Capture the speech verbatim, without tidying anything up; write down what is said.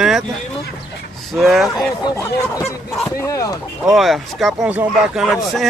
Certo. Olha, esse capãozão bacana de cem.